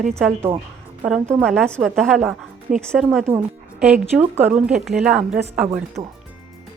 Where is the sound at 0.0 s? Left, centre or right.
Centre.